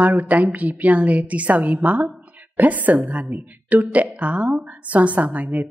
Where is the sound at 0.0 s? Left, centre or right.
Right.